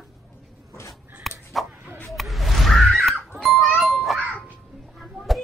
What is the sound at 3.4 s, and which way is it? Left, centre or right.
Music, centre.